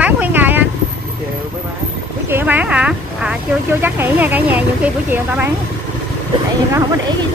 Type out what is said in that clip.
Bán nguyên ngày anh? Chiều mới bán. Buổi chiều bán hả? À, chưa chắc nghỉ nha cả nhà, nhiều khi buổi chiều người ta bán. Tại vì nó không có để ý.